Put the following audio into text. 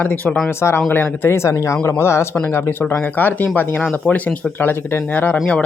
கார்த்திக் சொல்கிறாங்க, சார் அவங்கள எனக்கு தெரியும் சார், நீங்கள் அவங்கள மொதல் அரெஸ்ட் பண்ணுங்க அப்படின்னு சொல்கிறாங்க. கார்த்தியும் பார்த்தீங்கன்னா அந்த போலீஸ் இன்ஸ்பெக்டர் அழைச்சிக்கிட்டு நேராக ரம்யாவோட.